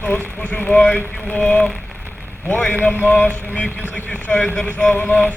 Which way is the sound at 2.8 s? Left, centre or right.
Left.